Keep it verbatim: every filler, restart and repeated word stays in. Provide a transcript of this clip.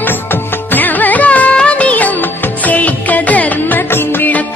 நவதானியம் செழிக்க தர்மத்தின் விளக்கு.